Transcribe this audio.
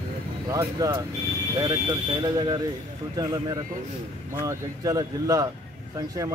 రాష్ట్ర డైరెక్టర్ శైలజ గారి సూచనల మేరకు మా జగిత్యాల జిల్లా సంక్షేమ.